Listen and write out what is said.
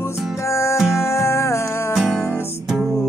Gustas tú.